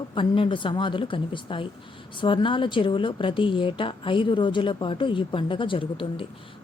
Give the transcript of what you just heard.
12 సమాధులు కనిపిస్తాయి. స్వర్ణాల చెరువులో ప్రతి ఏటా 5 రోజుల పాటు ఈ పండుగ జరుగుతుంది.